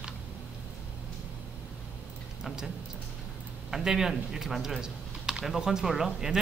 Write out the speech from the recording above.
아무튼 자, 안되면 이렇게 만들어야죠. Member controller 얘는.